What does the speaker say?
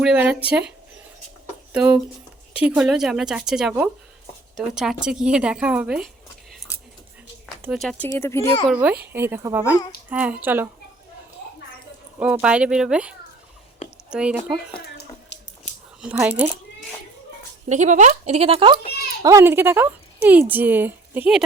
ঘুরে বেড়াচ্ছে। তো ঠিক হলো যে আমরা চার্চে যাব, তো চার্চে গিয়ে দেখা হবে। তো চার্চে গিয়ে তো ভিডিও করবোই। এই দেখো বাবান, হ্যাঁ চলো, ও বাইরে বেরোবে। তো এই দেখো বাইরে, দেখি বাবা এদিকে তাকাও, বাবা এদিকে তাকাও, এই যে দেখি এটা।